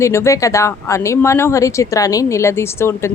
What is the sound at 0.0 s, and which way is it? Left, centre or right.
A woman's voice, centre.